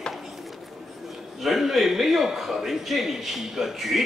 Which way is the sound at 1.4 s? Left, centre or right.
Centre.